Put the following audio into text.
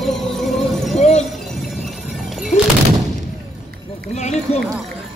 بارك الله عليكم.